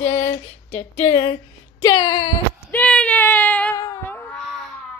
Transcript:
Da, da, da, da, da.